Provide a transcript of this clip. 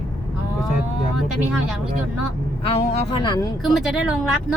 อ๋อ ก็ใช้ยางรถยนต์ แต่มีเฮายางรถยนต์เนาะ เอาขนาด คือมันจะได้รองรับเนาะ